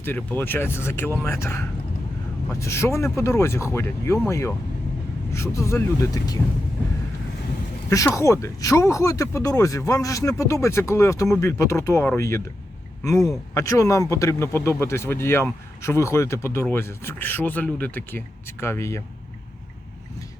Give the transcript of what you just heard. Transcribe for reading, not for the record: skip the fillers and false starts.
4, получається, за кілометр. А це що вони по дорозі ходять? Йо-майо. Що це за люди такі? Пішоходи, чого ви ходите по дорозі? Вам же ж не подобається, коли автомобіль по тротуару їде. Ну, а чого нам потрібно подобатись водіям, що ви ходите по дорозі? Що за люди такі цікаві є?